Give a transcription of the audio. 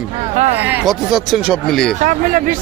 কত চাচ্ছেন সব মিলিয়ে? সব মিলে 20।